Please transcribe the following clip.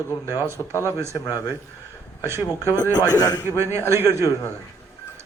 करून द्यावा, स्वतःला पैसे मिळावे, अशी मुख्यमंत्री माझी लाडकी बहीण ही अलीकडची योजना झाली.